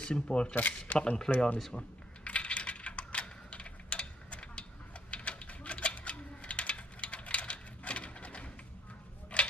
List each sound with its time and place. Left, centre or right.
0.0 s speech: left
0.6 s speech: left
0.9 s speech: centre
2.2 s coin: left
5.1 s mechanisms: left